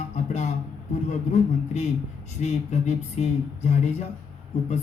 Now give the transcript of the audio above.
આપણા પૂર્વ ગૃહમંત્રી શ્રી પ્રદીપસિંહ જાડેજા ઉપસ્થિત.